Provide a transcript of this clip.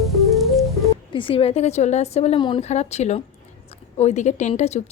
পিসির বাড়ি থেকে চলে আসছে বলে মন খারাপ ছিল। ওইদিকে ট্রেনটা চুপ।